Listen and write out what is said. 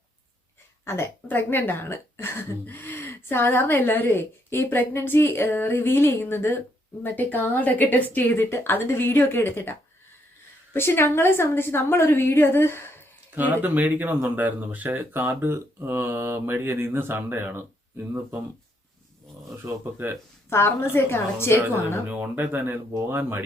അതെ, പ്രഗ്നന്റ് ആണ്. സാധാരണ എല്ലാവരും ഈ പ്രഗ്നൻസി റിവീൽ ചെയ്യുന്നത് മറ്റേ കാർഡൊക്കെ ടെസ്റ്റ് ചെയ്തിട്ട് അതിന്റെ വീഡിയോ ഒക്കെ എടുത്തിട്ടാ. പക്ഷെ ഞങ്ങളെ സംബന്ധിച്ച് നമ്മളൊരു വീഡിയോ അത് കാർഡ് മേടിക്കണമെന്നുണ്ടായിരുന്നു. പക്ഷേ കാർഡ് മേടിക്കാൻ ഇന്ന് സൺഡേ ആണ്. ഇന്നിപ്പം ഷോപ്പൊക്കെ ഫാർമസിയൊക്കെ അടച്ചേക്കുവാണ്. ഉണ്ടേ തന്നെ പോകാൻ മടി.